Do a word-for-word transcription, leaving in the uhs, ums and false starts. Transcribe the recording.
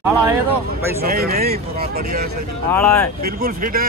आड़ा है तो भाई नहीं नहीं पूरा बढ़िया है, आड़ा है बिल्कुल फिट है।